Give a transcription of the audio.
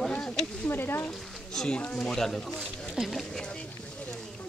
¿Este es Morera? Sí, Moralo.